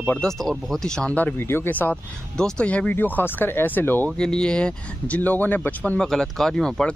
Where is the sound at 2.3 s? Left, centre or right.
Centre.